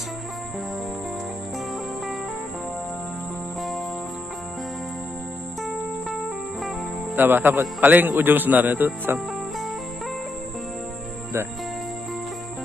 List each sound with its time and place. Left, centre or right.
5.6 s music: centre
7.2 s a man's voice: right